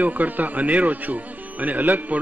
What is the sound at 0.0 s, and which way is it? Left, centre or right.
Speech, right.